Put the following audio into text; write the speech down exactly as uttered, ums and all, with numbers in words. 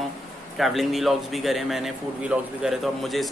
Travelling vlogs भी करे मैंने, फूड वीलॉग्स भी करे, तो अब मुझे।